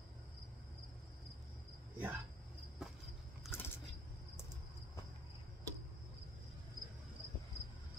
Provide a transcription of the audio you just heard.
Yeah.